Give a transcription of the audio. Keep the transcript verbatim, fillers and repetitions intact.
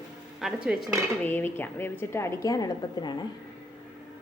അടച്ചു വെച്ച് നമുക്ക് വേവിക്കാം. വേവിച്ചിട്ട് അടിക്കാൻ എളുപ്പത്തിനാണ്.